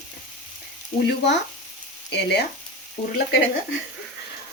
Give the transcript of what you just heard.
ഉലുവ ഇല, ഉരുളക്കിഴങ്ങ്.